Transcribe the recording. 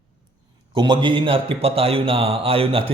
Kung mag-iinarte pa tayo na ayaw natin.